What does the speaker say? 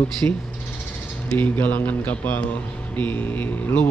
Produksi di galangan kapal di Luwuk.